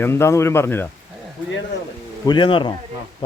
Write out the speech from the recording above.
എന്താന്ന് പോലും പറഞ്ഞില്ല. പുലിയെന്ന് പറഞ്ഞോ?